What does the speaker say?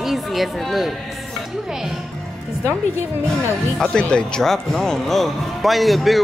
Easy as it looks. You had. Cause don't be giving me no weak. I think they dropping. I don't know. Might need a bigger.